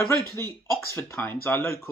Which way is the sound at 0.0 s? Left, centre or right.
Left.